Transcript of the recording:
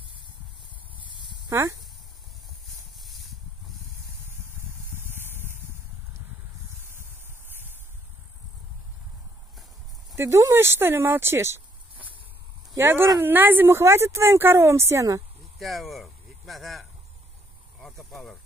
А? Ты думаешь, что ли, молчишь? Я говорю, на зиму хватит твоим коровам сена? Җитә ул, җитмәсә артып калыр.